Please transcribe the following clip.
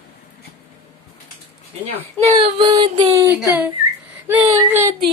Inyo. Nabudita. Nabudita.